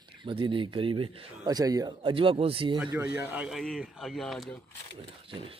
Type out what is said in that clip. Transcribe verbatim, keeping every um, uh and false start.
मदीने के करीब है। अच्छा, ये अजवा कौन सी है? अजवा ये ये आगे आ जाओ। चलिए।